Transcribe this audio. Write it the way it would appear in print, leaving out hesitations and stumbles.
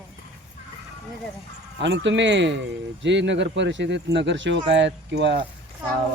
आणि मग तुम्ही जे नगर परिषदेत नगरसेवक आहेत किंवा